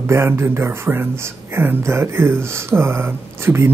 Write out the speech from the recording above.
Abandoned our friends, and that is to be